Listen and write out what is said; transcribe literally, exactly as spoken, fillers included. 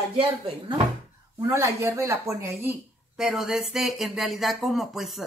Hierve, ¿no? Uno la hierve y la pone allí. Pero desde, en realidad, como pues.